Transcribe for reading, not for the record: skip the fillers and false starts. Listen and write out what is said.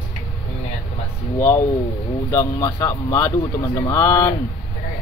Ini Mas. Wow, udang masak madu teman-teman.